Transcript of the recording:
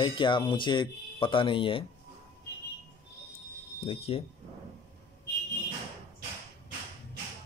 है क्या, मुझे पता नहीं है। देखिए।